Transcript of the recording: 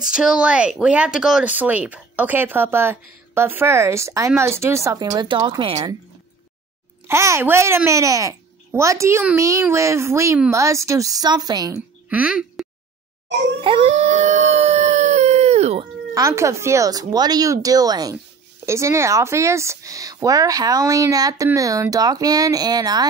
It's too late. We have to go to sleep. Okay, Papa. But first, I must do something with Dogman. Hey, wait a minute! What do you mean with we must do something? Hmm? Hello! I'm confused. What are you doing? Isn't it obvious? We're howling at the moon, Dogman and I.